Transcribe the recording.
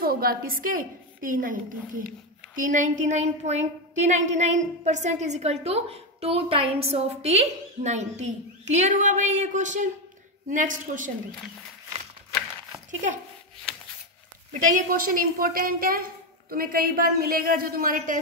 होगा किसके, T90 के। T99% is equal to 2 times of T90। Clear हुआ भाई ये question? Next question देखो, ठीक है बेटा, ये क्वेश्चन इंपॉर्टेंट है, तुम्हें कई बार मिलेगा जो तुम्हारे टेस्ट।